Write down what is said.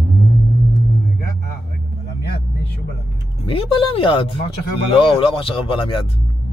רגע, בלם יד, מי שוב בלם יד? מי בלם יד? הוא אמר תשחרר בלם יד. לא, הוא לא אמר שחרר בלם יד.